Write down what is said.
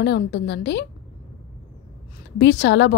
ఉంటుందండి. బీచ్ చాలా.